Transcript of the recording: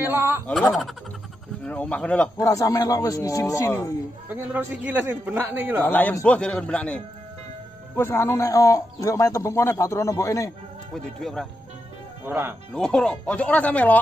Melok. Lho. Omah kono lho. Ora usah melok wis isin-isin iki. Pengen terus sikile sing dibenakne iki lho. Lah ya mbuh jare kon benakne. Wis anu nek nggak omahe tembung kene baturono mbok ini. Kowe duwe dhuwit ora? Ora. Lho, ora. Ojo ora usah melok.